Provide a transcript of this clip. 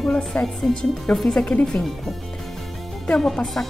7 centímetros. Eu fiz aquele vinco. Então, eu vou passar